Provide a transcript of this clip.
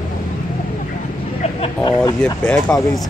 और ये बैक आ गई।